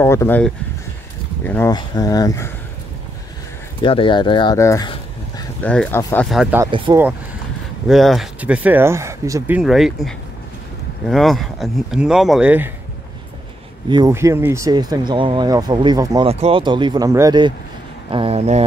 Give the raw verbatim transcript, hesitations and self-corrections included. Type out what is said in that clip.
Them out, you know, um, yada yada yada. I've, I've had that before, where, to be fair, these have been right, you know, and, and normally you'll hear me say things along the line of I'll leave of my own accord, I'll leave when I'm ready, and uh,